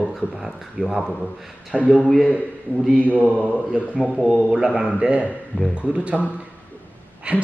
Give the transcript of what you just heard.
그게 와보고 자 여우에 우리 구목보 올라가는데 네. 거기도 참.